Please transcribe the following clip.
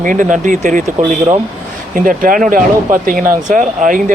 மீண்டும் நன்றியை தெரிவித்துக் கொள்கிறோம். இந்த ட்ரெயினுடைய அளவு பார்த்தீங்கன்னாங்க சார், 5.